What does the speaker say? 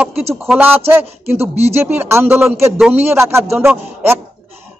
কিছু খোলা আছে, কিন্তু বিজেপির আন্দোলনকে দমিয়ে রাখার জন্য এক।